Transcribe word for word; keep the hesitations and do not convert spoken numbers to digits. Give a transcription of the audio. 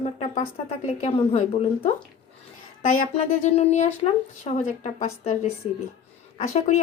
একটা পাস্তা থাকলে কেমন হয় বলুন তো? তাই আপনাদের জন্য নিয়ে আসলাম সহজ একটা পাস্তার রেসিপি। আশা করি।